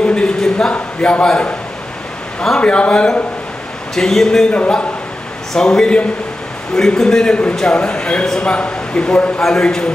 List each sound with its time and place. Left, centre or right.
0.0 s a sound: centre
0.7 s a man's voice: left
2.6 s a man's voice: centre